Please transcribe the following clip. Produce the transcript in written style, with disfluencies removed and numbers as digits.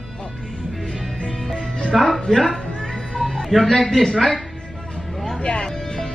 Stop, yeah? You have like this, right? Yeah.